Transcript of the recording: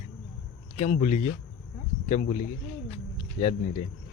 કેમ ભૂલી ગયો? કેમ ભૂલી ગયો? યાદ નહીં રે.